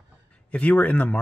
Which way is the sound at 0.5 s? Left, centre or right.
Left.